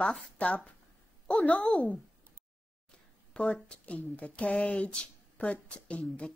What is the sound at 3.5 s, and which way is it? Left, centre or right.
Speech, left.